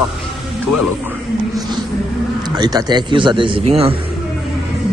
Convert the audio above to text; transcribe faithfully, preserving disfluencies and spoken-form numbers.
Tu é louco. Aí tá até aqui os adesivinhos, ó.